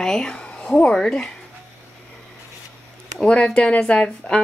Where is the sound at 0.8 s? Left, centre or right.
Centre.